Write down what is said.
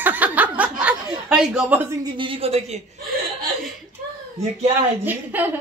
भाई गब्बर सिंह की बीवी को देखिए, ये क्या है जी?